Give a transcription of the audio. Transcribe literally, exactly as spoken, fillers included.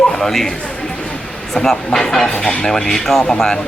แคลอรี่ สำหรับ macro ของผมในวันนี้ก็ประมาณ